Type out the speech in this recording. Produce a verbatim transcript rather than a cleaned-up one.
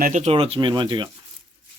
అయితే చూడొచ్చు మీరు మంచిగా.